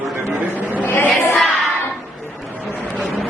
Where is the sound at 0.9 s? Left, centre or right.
Left.